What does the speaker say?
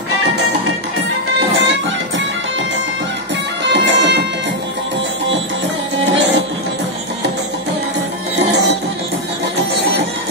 (no speech)